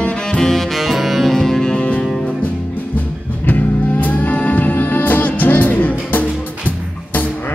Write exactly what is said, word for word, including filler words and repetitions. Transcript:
Train.